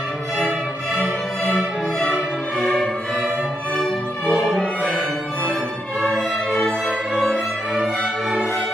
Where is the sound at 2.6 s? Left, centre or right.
Left.